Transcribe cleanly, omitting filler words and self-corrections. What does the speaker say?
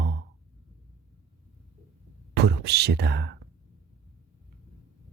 부릅시다.